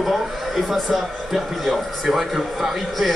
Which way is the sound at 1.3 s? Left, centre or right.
Centre.